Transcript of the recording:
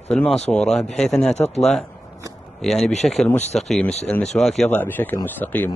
في الماسورة بحيث أنها تطلع يعني بشكل مستقيم، المسواك يضع بشكل مستقيم.